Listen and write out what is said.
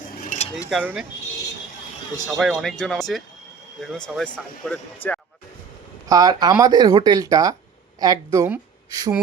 এই কারণে তো সবাই অনেকজন আছে, দেখুন সবাই স্নান করে দিচ্ছে। আর আমাদের হোটেলটা একদম।